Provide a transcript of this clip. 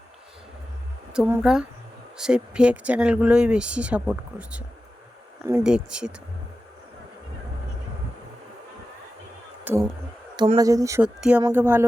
তোমরা সেই ফেক চ্যানেলগুলোই বেশি সাপোর্ট করছো, আমি দেখছি তো। তো তোমরা যদি সত্যি আমাকে ভালো।